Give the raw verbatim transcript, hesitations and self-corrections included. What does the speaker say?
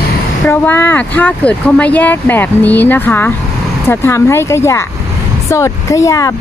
เพราะว่าถ้าเกิดเขามาแยกแบบนี้นะคะ จะทำให้ขยะ สดขยะ